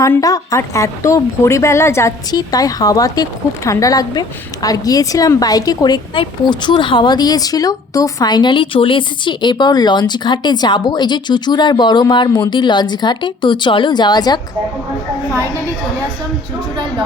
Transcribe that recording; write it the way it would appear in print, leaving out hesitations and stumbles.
ঠান্ডা, আর এত ভোরবেলা যাচ্ছি তাই হাওয়াতে খুব ঠান্ডা লাগবে। আর গিয়েছিলাম বাইকে করে, তাই প্রচুর হাওয়া দিয়েছিল। তো ফাইনালি চলে এসেছি, এরপর লঞ্চ ঘাটে যাব। এই যে চুঁচুড়ার বড় মার মন্দির লঞ্চ ঘাটে, তো চলো যাওয়া যাক। ফাইনালি চলে আসলাম চুঁচুড়ার।